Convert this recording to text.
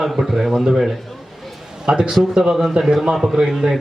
ಆಗ್ಬಿಟ್ರೆ ಒಂದು ವೇಳೆ ಅದಕ್ಕೆ ಸೂಕ್ತವಾದಂಥ ನಿರ್ಮಾಪಕರು ಇಲ್ಲದೆ.